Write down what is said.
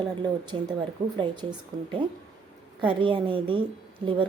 కలర్లో వచ్చేంత వరకు ఫ్రై చేసుకుంటే కర్రీ అనేది లివర్.